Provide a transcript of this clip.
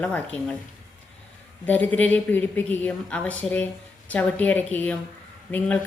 വാക്യങ്ങൾ. ദരിദ്രരെ പീഡിപ്പിക്കുകയും അവശരെ ചവിട്ടിയരയ്ക്കുകയും നിങ്ങൾക്ക്.